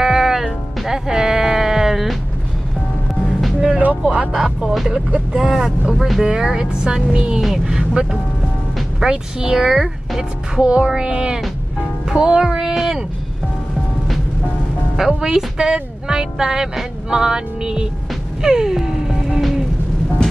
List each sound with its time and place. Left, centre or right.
0.0 s music: centre
4.0 s speech: right
4.3 s speech: centre
5.5 s speech: centre
6.2 s speech: centre
7.3 s speech: centre
9.7 s speech: centre
10.6 s speech: right
15.1 s speech: centre
18.4 s music: centre